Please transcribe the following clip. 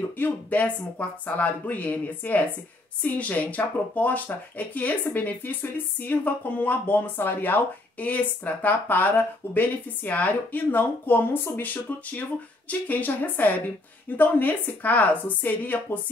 E o 14º salário do INSS? Sim, gente, a proposta é que esse benefício ele sirva como um abono salarial extra, tá? Para o beneficiário e não como um substitutivo de quem já recebe. Então, nesse caso, seria possível